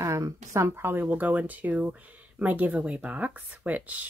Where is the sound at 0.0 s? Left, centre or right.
Right.